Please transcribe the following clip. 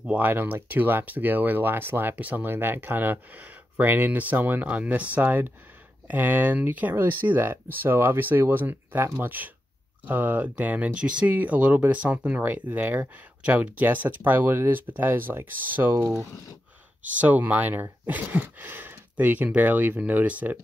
Wide on like 2 laps to go or the last lap or something like that, kind of ran into someone on this side, and you can't really see that. So obviously it wasn't that much damage. You see a little bit of something right there, which I would guess that's probably what it is, but that is like so minor that you can barely even notice it.